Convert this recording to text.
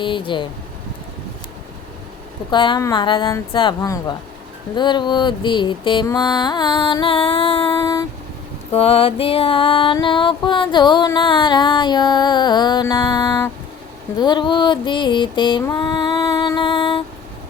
जय. तुकाराम महाराजांचा अभंग. दुर्बुद्धी ते मन कधी न उपजो नारायणा, दुर्बुद्धी ते मन.